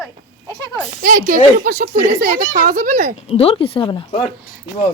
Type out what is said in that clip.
এই কেকের উপর সব পুড়েছে, এটা খাওয়া যাবে না? দূর, কিছু হবে না।